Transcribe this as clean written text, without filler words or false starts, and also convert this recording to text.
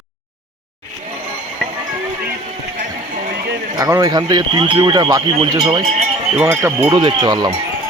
এখনও এখান থেকে 3 কিলোমিটার বাকি বলছে সবাই, এবং একটা বোর্ডও দেখতে পারলাম।